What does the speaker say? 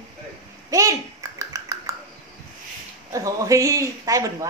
Bin. Ôi, tay bẩn quá.